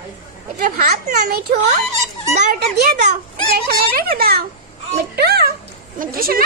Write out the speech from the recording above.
এটা ভাত না মিঠু? দাও, এটা দিয়ে দাও, এটা এখানে রেখে দাও। মিঠু, মিঠু শোনা।